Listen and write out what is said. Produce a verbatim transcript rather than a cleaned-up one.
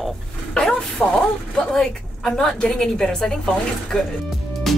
I don't fall, but like I'm not getting any better, so I think falling is good.